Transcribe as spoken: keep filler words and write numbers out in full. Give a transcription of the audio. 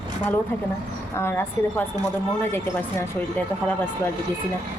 ভালোও থাকে না। আর আজকে দেখো, আজকে মদন মোহনে যাইতে পারছি না, শরীরটা এত খারাপ আসলো আর গেছি না।